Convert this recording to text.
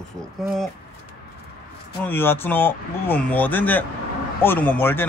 そう、この油圧の部分も全然オイルも漏れて